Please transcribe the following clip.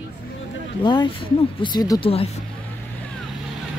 Live. Ну, пусть ведут live.